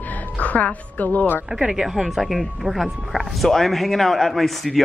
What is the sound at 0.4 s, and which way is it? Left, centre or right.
A woman's voice, left.